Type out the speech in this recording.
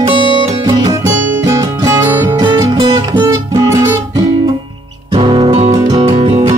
(no speech)